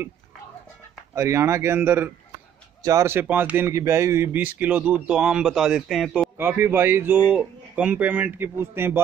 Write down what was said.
हरियाणा के अंदर 4 से 5 दिन की ब्याई हुई 20 किलो दूध तो आम बता देते हैं। तो काफ़ी भाई जो कम पेमेंट की पूछते हैं।